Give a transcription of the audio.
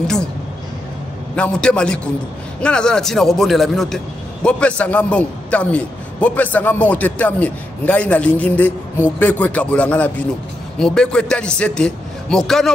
Na Motema likundu. Ngai naza na ntina kobondela bino te. Bopesa nga mbongo tamie, bopesa nga mbongo te tamie. Ngai nalingi nde mobeko ekabola nga na bino, mobeko etalisi ete mokano.